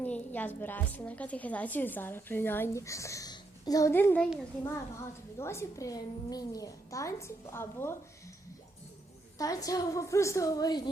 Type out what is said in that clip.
Я збираюся на катехізацію зараз, принаймні. За один день я знімаю багато відосів при міні-танців або танців, або просто говоріння.